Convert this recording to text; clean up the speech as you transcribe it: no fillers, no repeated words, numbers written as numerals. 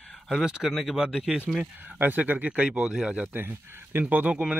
Harvest करने के बाद देखिए इसमें ऐसे करके कई पौधे आ जाते हैं। इन पौधों को मैंने